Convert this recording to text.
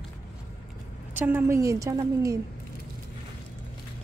150.000, 150.000.